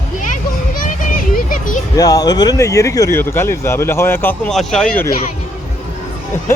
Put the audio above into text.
Diğer gondollara göre %1. Ya öbüründe yeri görüyorduk Ali Rıza. Böyle havaya kalktı mı aşağıyı görüyorduk. Yani.